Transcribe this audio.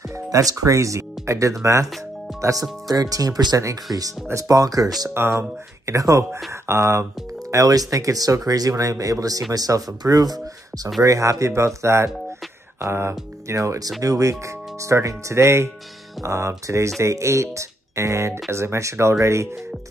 That's crazy. I did the math. That's a 13% increase. That's bonkers. I always think it's so crazy when I'm able to see myself improve. So I'm very happy about that. It's a new week starting today. Today's day 8. And as I mentioned already,